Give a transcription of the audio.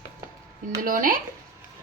ఇందులోనే.